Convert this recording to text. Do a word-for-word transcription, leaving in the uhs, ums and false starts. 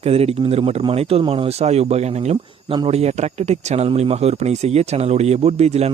கதிரடிக்கும் இயந்திரம் மற்றும் அனைத்து விதமான விவசாய உபகரணங்களும் நம்மளுடைய Tractor Tech channel மூலியமாக விற்பனை செய்ய சேனலுடைய போட் பேஜில்.